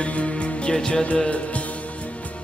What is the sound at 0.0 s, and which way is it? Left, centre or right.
Music, left.